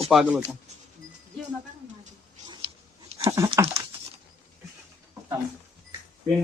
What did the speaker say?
पागल होता. थांब.